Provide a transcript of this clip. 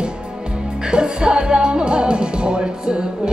그 사람은 볼 줄.